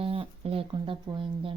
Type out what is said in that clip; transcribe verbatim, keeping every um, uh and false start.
లేకుండా పోయింది.